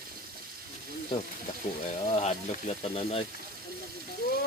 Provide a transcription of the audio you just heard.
So, dako ay hadlok na tanan ay.